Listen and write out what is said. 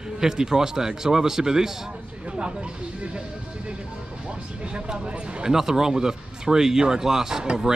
Hefty price tag. So we'll have a sip of this. And nothing wrong with a €3 glass of red.